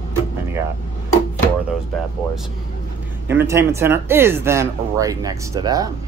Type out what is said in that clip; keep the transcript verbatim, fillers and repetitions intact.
And you got four of those bad boys. The entertainment center is then right next to that.